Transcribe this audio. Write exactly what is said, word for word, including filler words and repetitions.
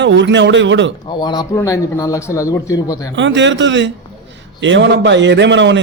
ఊరికనే ఎవడు ఇవ్వడు. వాడు అప్పులు ఉన్నాయని చెప్పి నాలుగు లక్షలు, అది కూడా తీరిపోతాయి. ఆ, తీరుతుంది. ఏమనబ్బా, ఏదేమన్నా.